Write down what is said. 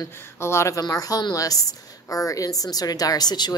A lot of them are homeless or in some sort of dire situation.